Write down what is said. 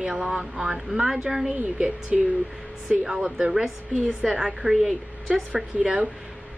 Along on my journey. You get to see all of the recipes that I create just for keto.